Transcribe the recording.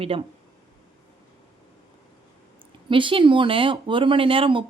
Machine 3 1 மணி நேரம்.